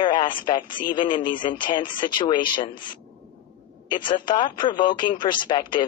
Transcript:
Aspects even in these intense situations. It's a thought-provoking perspective.